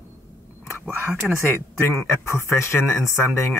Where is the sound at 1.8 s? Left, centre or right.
Left.